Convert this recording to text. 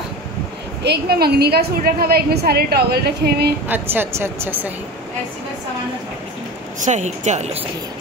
एक में मंगनी का सूट रखा हुआ है, एक में सारे टॉवल रखे हुए हैं। अच्छा अच्छा अच्छा, सही। ऐसी बस सामान रखा हुआ है। सही, चलो सही है।